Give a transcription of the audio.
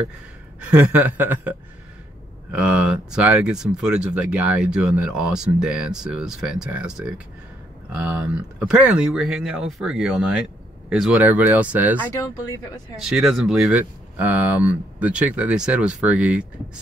So I had to get some footage of that guy doing that awesome dance. It was fantastic. Apparently, we're hanging out with Fergie all night, is what everybody else says. I don't believe it was her. She doesn't believe it. The chick that they said was Fergie.